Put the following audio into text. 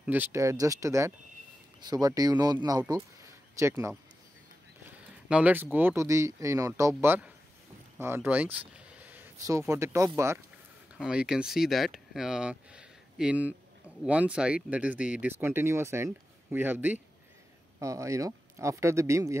Just adjust that. So but you know now to check now. Now let's go to the top bar drawings. So for the top bar, you can see that in one side, that is the discontinuous end, we have the after the beam we